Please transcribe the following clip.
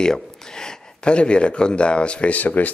Padre Pio raccontava spesso questa.